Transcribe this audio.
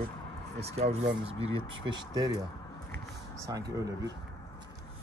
Eski avcılarımız 1.75 der ya. Sanki öyle bir.